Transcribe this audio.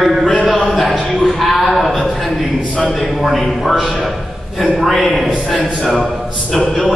Rhythm that you have of attending Sunday morning worship can bring a sense of stability.